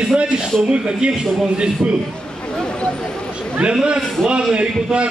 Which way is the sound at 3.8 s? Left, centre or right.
Right.